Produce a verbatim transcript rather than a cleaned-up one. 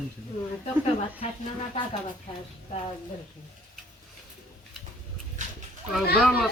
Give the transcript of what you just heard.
টকটা ভাত খাস না, না টাকা ভাত খাস তা।